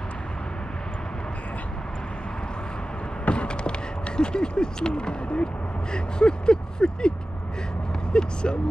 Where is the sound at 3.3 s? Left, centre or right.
Left.